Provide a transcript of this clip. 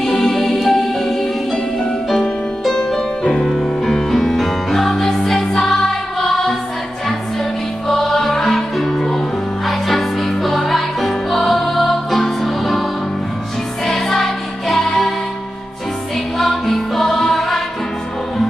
Mother says I was a dancer before I could walk. I danced before I could walk or talk. She says I began to sing long before I could talk.